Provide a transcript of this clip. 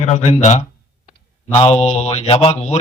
ಇರೋದ್ರಿಂದ ನಾವು ಯಾವಾಗ.